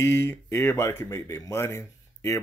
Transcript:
Everybody can make their money.